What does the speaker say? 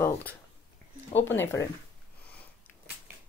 Open it for him.